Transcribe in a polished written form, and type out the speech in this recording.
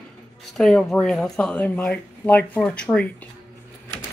Stale bread. I thought they might like for a treat.